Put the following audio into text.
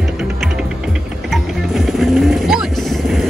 Oi!